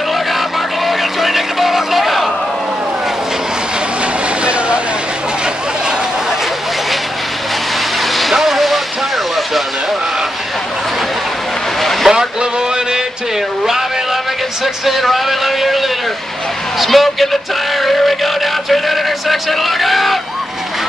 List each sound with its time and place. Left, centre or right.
0.8 s a sound: centre
8.1 s vehicle: centre
11.8 s vehicle: centre
12.1 s vehicle: right
14.6 s speech: centre
16.8 s speech: centre
17.8 s music: centre